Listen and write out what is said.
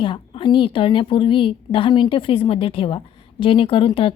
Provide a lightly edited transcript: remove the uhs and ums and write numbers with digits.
घ्या आणि तळण्यापूर्वी 10 मिनिटे फ्रीजमध्ये ठेवा, जेणेकरून.